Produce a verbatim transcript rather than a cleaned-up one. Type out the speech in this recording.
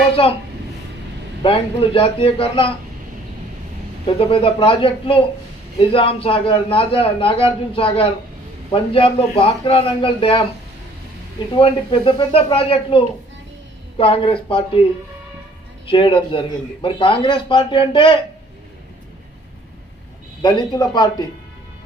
కోసం బ్యాంకులు జాతీయకరణ, పెద్ద పెద్ద ప్రాజెక్టులు, నిజాం సాగర్, నాజా నాగార్జున సాగర్, పంజాబ్లో భాక్రా నంగల్ డ్యామ్, ఇటువంటి పెద్ద పెద్ద ప్రాజెక్టులు కాంగ్రెస్ పార్టీ చేయడం జరిగింది. మరి కాంగ్రెస్ పార్టీ అంటే దళితుల పార్టీ.